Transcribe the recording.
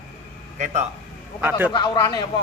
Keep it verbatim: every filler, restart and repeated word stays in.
Ketok. Padet. Oh, ketok Suka aurane apa?